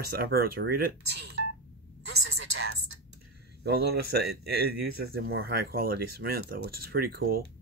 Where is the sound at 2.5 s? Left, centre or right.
Right.